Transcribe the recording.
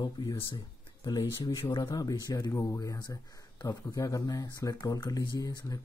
USA। पहले एशिया भी शो हो रहा था, अब एशिया रिमूव हो गया यहाँ से। तो आपको क्या करना है, सेलेक्ट ऑल कर लीजिए, सेलेक्ट।